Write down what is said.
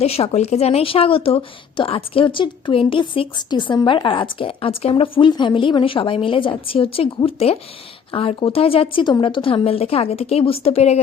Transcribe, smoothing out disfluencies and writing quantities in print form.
সকলকে জানাই স্বাগত। তো আজকে হচ্ছে 26 ডিসেম্বর, আর আজকে আজকে আমরা ফুল ফ্যামিলি মানে সবাই মিলে যাচ্ছি হচ্ছে ঘুরতে। আর কোথায় যাচ্ছি তোমরা তো থাম্বনেল দেখে আগে থেকেই বুঝতে পেরে।